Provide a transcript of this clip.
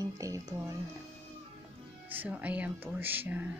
Table. So, ayan po siya.